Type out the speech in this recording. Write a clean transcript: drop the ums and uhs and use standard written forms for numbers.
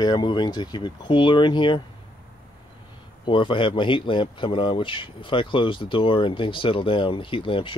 Air moving to keep it cooler in here, or if I have my heat lamp coming on, which if I close the door and things settle down, the heat lamp should.